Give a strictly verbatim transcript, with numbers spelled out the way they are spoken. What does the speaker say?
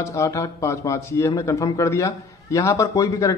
आठ आठ पाँच पाँच, ये हमने कंफर्म कर दिया। यहाँ पर कोई भी करेक्टर।